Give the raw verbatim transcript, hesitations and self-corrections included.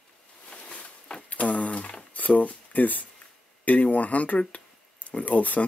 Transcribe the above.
Uh, so it's eighty-one hundred with all sensors.